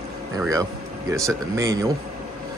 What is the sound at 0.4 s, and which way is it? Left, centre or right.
Speech, centre.